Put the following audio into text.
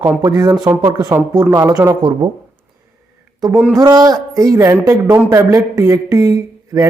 Composition সম্পর্কে সম্পূর্ণ আলোচনা করব। তো বন্ধুরা, এই র্যানটেক ডোম ট্যাবলেটটি একটি